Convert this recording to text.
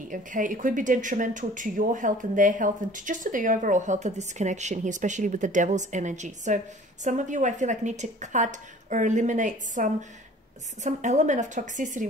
Okay, it could be detrimental to your health and their health and to just to the overall health of this connection here, especially with the devil's energy. So some of you, I feel like, need to cut or eliminate some element of toxicity.